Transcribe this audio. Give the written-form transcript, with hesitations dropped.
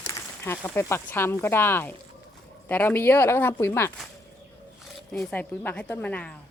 หักเอาไปปักชำก็ได้ แต่เรามีเยอะแล้วก็ทำปุ๋ยหมัก นี่ใส่ปุ๋ยหมักให้ต้นมะนาว